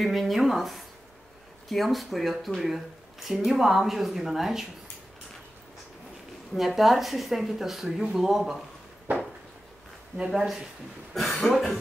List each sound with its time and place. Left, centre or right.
0.0 s speech: centre
6.5 s speech: centre
9.1 s a sound: right
10.3 s speech: centre